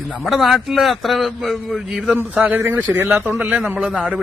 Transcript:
നമ്മുടെ നാട്ടിൽ അത്ര ജീവിതം സാഹചര്യങ്ങൾ ശരിയല്ലാത്തതുകൊണ്ടല്ലേ നമ്മൾ നാട്.